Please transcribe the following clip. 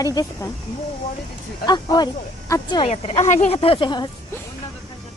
りですか？もう終わりです。あ、終わり。あっちはやってる。あ、ありがとうございます。